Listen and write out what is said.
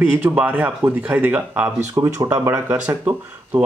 ये जो बार है आपको दिखाई देगा, आप इसको भी छोटा बड़ा कर सकते हो। तो।